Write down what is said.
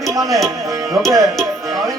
મને જોકે. કાળી.